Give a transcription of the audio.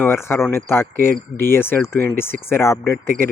নেওয়ার কারণে তাকে DSL 26-এর আপডেট থেকে।